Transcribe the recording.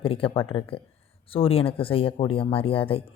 பிரிக்கப்பட்டிருக்கு. சூரியனுக்கு செய்யக்கூடிய மரியாதை.